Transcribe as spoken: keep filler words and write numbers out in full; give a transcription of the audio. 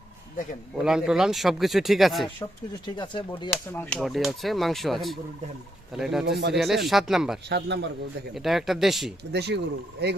দেখেন। ওলান টোলান সবকিছু ঠিক আছে। হ্যাঁ, সবকিছু ঠিক আছে, বডি আছে, মাংস। বডি আছে, মাংস আছে। দেখেন গরু দেখেন। তাহলে এটা হচ্ছে সিরিয়ালের লম্বা দেখছেন? সাত নাম্বার। সাত নাম্বার গরু দেখেন। এটা একটা দেশি। দেশি গরু এই।